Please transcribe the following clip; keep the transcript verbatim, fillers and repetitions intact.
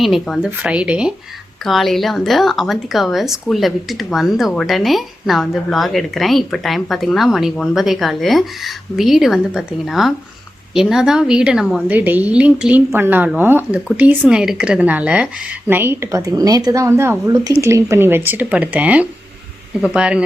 இன்றைக்கி வந்து ஃப்ரைடே. காலையில் வந்து அவந்திகாவை ஸ்கூலில் விட்டுட்டு வந்த உடனே நான் வந்து vlog எடுக்கிறேன். இப்போ டைம் பார்த்திங்கன்னா மணி ஒன்பதே கால். வீடு வந்து பார்த்திங்கன்னா என்னதான் வீடை நம்ம வந்து டெய்லியும் க்ளீன் பண்ணாலும் இந்த குட்டீஸுங்க இருக்கிறதுனால நைட்டு பார்த்திங்கன்னா நேற்று தான் வந்து அவ்வளோத்தையும் க்ளீன் பண்ணி வச்சுட்டு படுத்தேன். இப்போ பாருங்கள்.